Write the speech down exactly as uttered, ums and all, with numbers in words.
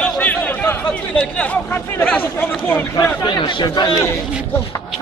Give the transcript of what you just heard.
خاطفين الكلاب، راجل في عمر بوهم الكلاب. الشيباني.